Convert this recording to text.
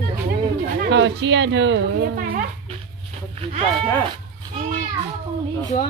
Kho siab dhau.